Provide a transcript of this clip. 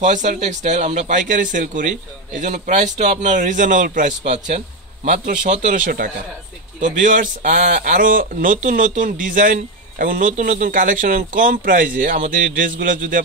Faisal textile আমরা পাইকারি sell করি, এই জন্য প্রাইসটাও আপনারা রিজনেবল প্রাইস পাচ্ছেন, মাত্র 1700 টাকা। তো ভিউয়ার্স, আরও নতুন নতুন ডিজাইন এবং নতুন নতুন কালেকশন এবং কম প্রাইসে আমাদের এই ড্রেসগুলো যদি